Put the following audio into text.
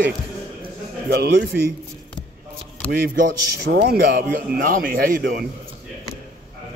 We got Luffy. We've got Stronger. We got Nami. How you doing?